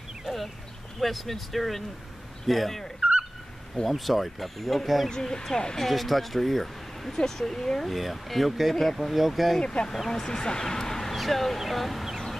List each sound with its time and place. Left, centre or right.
0.2 s a sound: centre
0.9 s speech: centre
3.9 s speech: centre
5.1 s speech: centre
5.8 s speech: centre
7.9 s speech: centre
9.6 s speech: centre